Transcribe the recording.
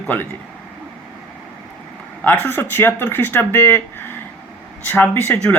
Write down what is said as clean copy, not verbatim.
কলেজে। 1876 খ্রিস্টাব্দে 26শে জুলাই।